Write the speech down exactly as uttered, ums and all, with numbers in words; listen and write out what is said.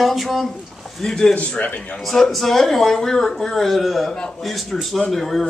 Comes from? You did. Strapping young So, so anyway, we were we were at uh, Easter Sunday. We were.